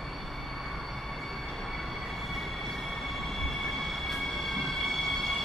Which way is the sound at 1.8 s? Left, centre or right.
Centre.